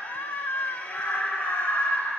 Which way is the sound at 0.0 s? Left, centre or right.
Left.